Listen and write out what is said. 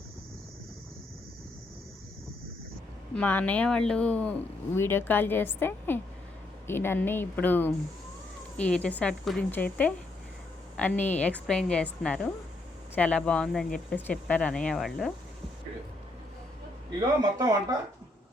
మా అన్నయ్య వాళ్ళు వీడియో కాల్ చేస్తే ఈయనన్నీ ఇప్పుడు ఈ రిసార్ట్ గురించి అయితే అన్నీ ఎక్స్ప్లెయిన్ చేస్తున్నారు. చాలా బాగుందని చెప్పేసి చెప్పారు అన్నయ్య వాళ్ళు. ఇగో మొత్తం వంట.